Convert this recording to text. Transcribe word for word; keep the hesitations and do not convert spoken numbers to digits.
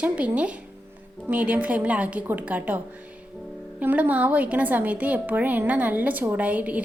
പിന്നെ മീഡിയം ഫ്ലെയിമിലാക്കി കൊടുക്കാം കേട്ടോ. നമ്മൾ മാവ് ഒഴിക്കുന്ന സമയത്ത് എപ്പോഴും എണ്ണ നല്ല ചൂടായി.